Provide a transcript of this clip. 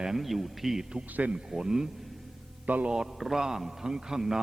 งอยู่ที่ทุกเส้นขน ตลอดร่างทั้งข้างหน้า